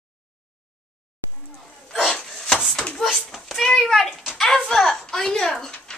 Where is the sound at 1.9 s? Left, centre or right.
Centre.